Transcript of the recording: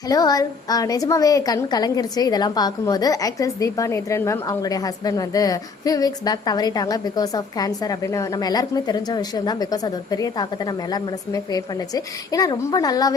Hello all, நிஜமாவே கண் கலங்கிருச்சு இதெல்லாம் பார்க்கும்போது. ஆக்ட்ரஸ் தீபா நேத்ரன் மேம் அவங்களுடைய ஹஸ்பண்ட் வந்து few weeks back தவறிட்டாங்க because of cancer அப்படின்னு நம்ம எல்லாருக்குமே தெரிஞ்ச விஷயம் தான். Because அது ஒரு பெரிய தாக்கத்தை நம்ம எல்லார் மனசுமே கிரியேட் பண்ணுச்சு. ஏன்னா ரொம்ப நல்லாவே